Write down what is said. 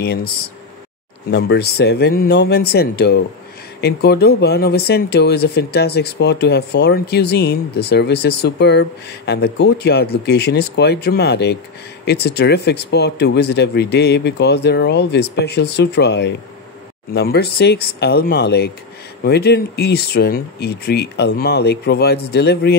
Number 7. Novecento. In Cordoba, Novecento is a fantastic spot to have foreign cuisine. The service is superb and the courtyard location is quite dramatic. It's a terrific spot to visit every day because there are always specials to try. Number 6. Al Malik. Middle Eastern eatery Al Malik provides delivery